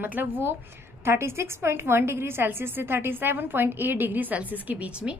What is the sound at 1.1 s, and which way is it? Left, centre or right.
A woman's voice, right.